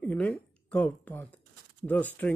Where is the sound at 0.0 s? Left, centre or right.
Centre.